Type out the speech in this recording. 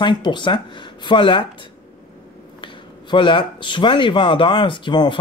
5%. Folate. Folate. Souvent, les vendeurs, ce qu'ils vont